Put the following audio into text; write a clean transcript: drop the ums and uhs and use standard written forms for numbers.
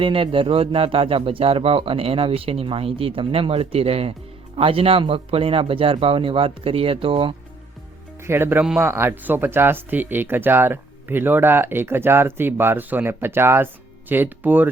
કરીને દરરોજના તાજા બજાર ભાવ અને એના વિશેની માહિતી તમને મળતી રહે. આજના મગફળીના બજાર ભાવની વાત કરીએ તો ખેડબ્રહ્મા 850થી 1000, ભિલોડા 1000થી 1250, જેતપુર.